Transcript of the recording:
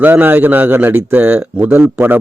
கதாநாயகனாக நடித்த முதல் படம்.